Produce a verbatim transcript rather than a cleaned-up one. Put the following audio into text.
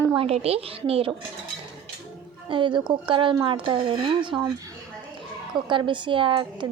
Quantity ನೀರು. ಇದು ಕುಕ್ಕರಲ್ಲಿ ಮಾಡ್ತಾಯಿದ್ದೀನಿ. ಸೊ ಕುಕ್ಕರ್ ಬಿಸಿ ಆಗ್ತಿದೆ.